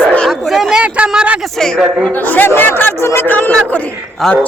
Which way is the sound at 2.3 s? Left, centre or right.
Left.